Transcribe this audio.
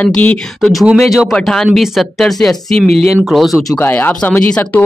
की, तो झूमे जो पठान भी 70 से 80 मिलियन क्रॉस हो चुका है। आप समझ ही सकते हो।